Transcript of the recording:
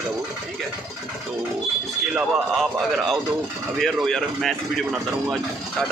वो, ठीक है। तो इसके अलावा आप अगर आओ तो अवेयर रहो यार, मैं ऐसी वीडियो बनाता रहूँगा। टाटा।